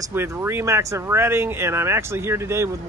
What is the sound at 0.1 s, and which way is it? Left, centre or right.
Speech, centre.